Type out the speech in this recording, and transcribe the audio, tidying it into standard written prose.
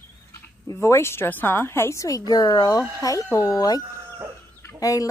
Boisterous, huh? Hey, sweet girl. Hey, boy. Hey,